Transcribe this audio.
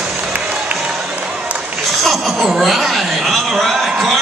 All right. All right.